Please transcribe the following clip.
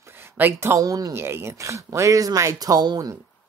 Like Tony. Where's my Tony?